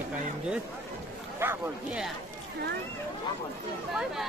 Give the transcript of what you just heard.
आएंगे।